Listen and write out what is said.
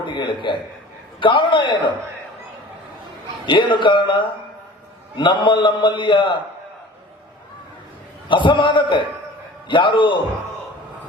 ರೋಡಿಗೆ ಇಳಿಕೆ ಆಯ್ತು. ಕಾರಣ ಏನು? ಏನು ಕಾರಣ? ನಮ್ಮಲ್ಲಿಯ ಅಸಮಾನತೆ. ಯಾರು?